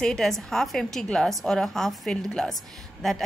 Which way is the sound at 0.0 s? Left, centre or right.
Centre.